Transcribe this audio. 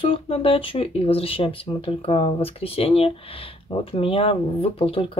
На дачу, и возвращаемся мы только в воскресенье. Вот у меня выпал только